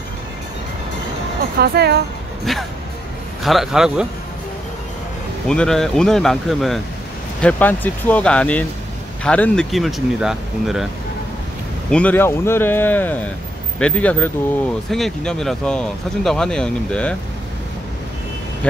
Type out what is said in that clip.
가세요. 가라고요? 오늘만큼은 백반집 투어가 아닌 다른 느낌을 줍니다. 오늘은. 오늘이야? 오늘은 메디가 그래도 생일 기념이라서 사준다고 하네요, 형님들.